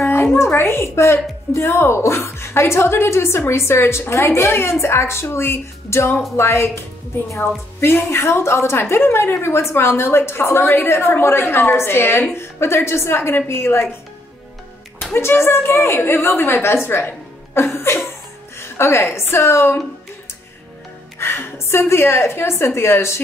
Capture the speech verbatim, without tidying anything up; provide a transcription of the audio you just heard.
I know, right? But no, I told her to do some research. And I did. Chameleons actually don't like being held. Being held all the time. They don't mind every once in a while, and they'll like tolerate it from what I understand, but they're just not gonna be like, which is okay. It will be my best friend. Okay, so Cynthia, if you know Cynthia, she